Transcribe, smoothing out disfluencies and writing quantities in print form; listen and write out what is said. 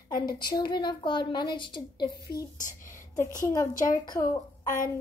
And the children of God managed to defeat the king of Jericho and